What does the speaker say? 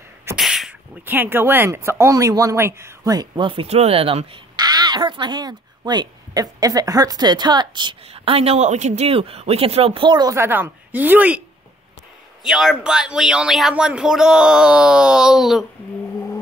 We can't go in. It's only one way. Wait, well, if we throw it at them... Ah, it hurts my hand. Wait, if it hurts to touch, I know what we can do. We can throw portals at them. Yoit! Your butt, we only have one portal!